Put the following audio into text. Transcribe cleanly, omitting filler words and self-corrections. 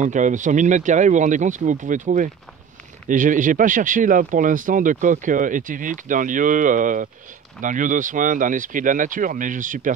Donc sur 1000 mètres carrés, vous vous rendez compte ce que vous pouvez trouver. Et j'ai pas cherché là pour l'instant de coque éthérique d'un lieu de soins, d'un esprit de la nature, mais je suis